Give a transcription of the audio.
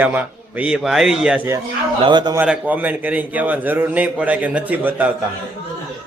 એ પણ આવી ગયા છે. એટલે હવે તમારે કોમેન્ટ કરીને કહેવાની જરૂર નહીં પડે કે નથી બતાવતા.